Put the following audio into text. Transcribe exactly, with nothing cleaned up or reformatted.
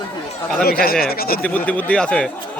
কাদা মিশাইছে, বুদ্ধি বুদ্ধি বুদ্ধি আছে।